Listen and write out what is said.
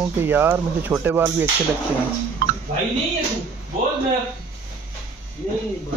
कि यार मुझे छोटे बाल भी अच्छे लगते हैं। भाई नहीं है तू बोल मैं नहीं।